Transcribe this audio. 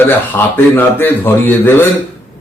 হাতে নাতে ধরিয়ে দেবেন।